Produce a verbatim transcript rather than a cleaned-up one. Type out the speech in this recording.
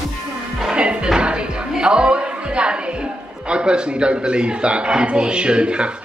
It's the daddy, daddy. Oh, it's the daddy. I personally don't believe that people should have